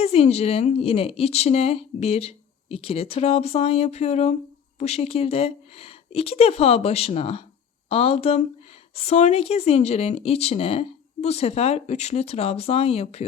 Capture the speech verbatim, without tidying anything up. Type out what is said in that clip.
Zincirin yine içine bir ikili trabzan yapıyorum. Bu şekilde iki defa başına aldım. Sonraki zincirin içine bu sefer üçlü trabzan yapıyorum.